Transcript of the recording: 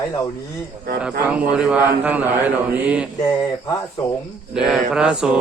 เหล่านี้ กับทั้งบริวารทั้งหลายเหล่านี้ แด่พระสงฆ์ แด่พระส